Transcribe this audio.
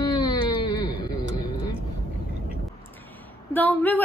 Donc, me